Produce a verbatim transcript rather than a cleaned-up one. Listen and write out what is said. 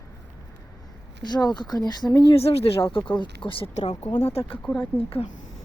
Жалко, звісно. Мені завжди жалко, коли косять травку. Вона так акуратненько.